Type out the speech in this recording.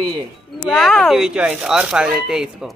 ये फटी हुई चॉइस और फाड़ देते हैं इसको।